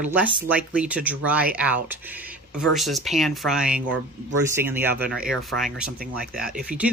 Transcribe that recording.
Less likely to dry out versus pan frying or roasting in the oven or air frying or something like that. If you do